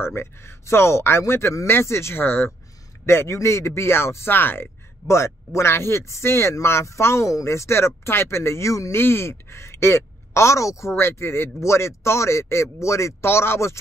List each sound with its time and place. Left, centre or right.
0.0 s speech: left
5.0 s speech: left
8.9 s speech: left